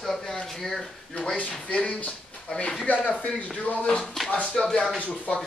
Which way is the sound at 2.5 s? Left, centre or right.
Centre.